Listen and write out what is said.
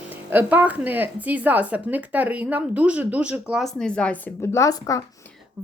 Пахне цей засіб нектарином, дуже-дуже класний засіб. Будь ласка.